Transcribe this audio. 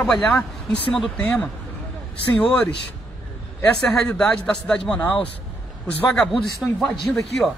Trabalhar em cima do tema. Senhores, essa é a realidade da cidade de Manaus. Os vagabundos estão invadindo aqui, ó.